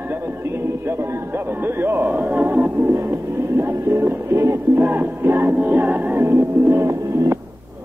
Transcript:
1777, New York.